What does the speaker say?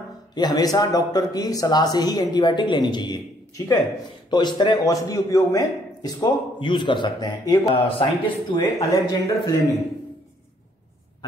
ये हमेशा डॉक्टर की सलाह से ही एंटीबायोटिक लेनी चाहिए, ठीक है। तो इस तरह औषधि उपयोग में इसको यूज कर सकते हैं। एक साइंटिस्ट हुए अलेक्जेंडर फ्लेमिंग।